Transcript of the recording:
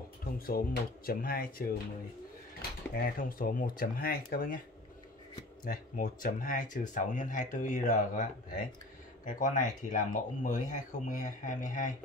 Thông số 1.2 trừ 10. Cái này thông số 1.2 các bác nhé. Đây, 1.2 trừ 6 nhân 24 IR các bạn. Đấy. Cái con này thì là mẫu mới 2022.